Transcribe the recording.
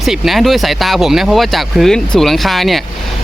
10 นะด้วยสายตาผมนะเพราะว่าจากพื้นสู่หลังคาเนี่ย